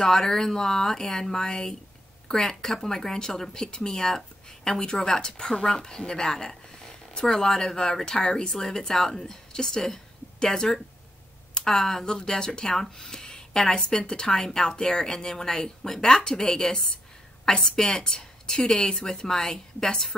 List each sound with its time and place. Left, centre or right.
0.0 s speech: centre
11.5 s a sound: centre
11.8 s speech: centre